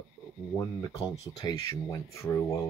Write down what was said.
When the consultation went through, I